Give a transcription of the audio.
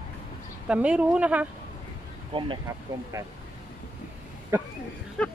แต่ไม่รู้นะคะ ก้มเลยครับก้มไป